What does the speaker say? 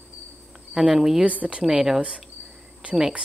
And then we use the tomatoes to make